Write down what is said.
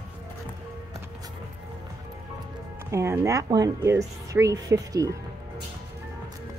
And that one is $3.50.